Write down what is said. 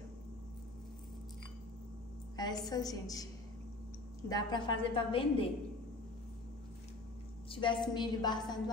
Essa, gente, dá pra fazer pra vender. Se tivesse milho bastante.